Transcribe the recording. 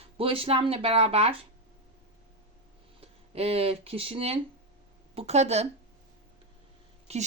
Bu işlemle beraber kişinin, bu kadın.